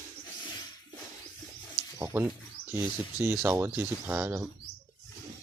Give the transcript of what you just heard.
ออกวันที่14เสาร์วันที่15นะครับ